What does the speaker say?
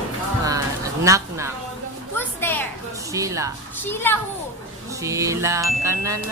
Knock knock. Who's there? Sheila. Sheila who? Sheila ka na.